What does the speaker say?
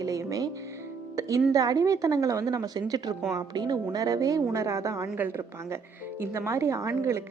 இந்த அடிமைத்தனங்களை வந்து நம்ம செஞ்சிட்ருக்கோம் அப்படின்னு உணரவே உணராத ஆண்கள் இருப்பாங்க. இந்த மாதிரி ஆண்களுக்கு.